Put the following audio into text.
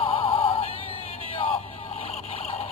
Linea!